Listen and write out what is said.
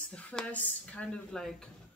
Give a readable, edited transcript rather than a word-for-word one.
The first kind of like